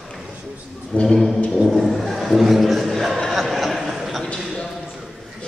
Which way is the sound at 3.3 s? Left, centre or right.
Centre.